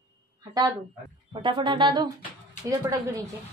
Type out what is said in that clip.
हटा दो फटाफट, हटा दो, इधर पटक दो नीचे।